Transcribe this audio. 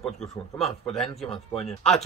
Podkoszulkę. Mam spodenki, mam spodnie. A